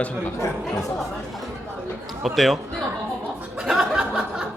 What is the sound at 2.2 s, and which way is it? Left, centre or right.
Speech, centre.